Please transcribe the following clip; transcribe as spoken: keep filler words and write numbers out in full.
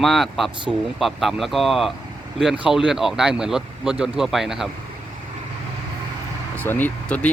มารถปรับสูงปรับต่ำแล้วก็เลื่อนเข้าเลื่อนออกได้เหมือนรถรถยนต์ทั่วไปนะครับ ส่วนนี้ตัวนี้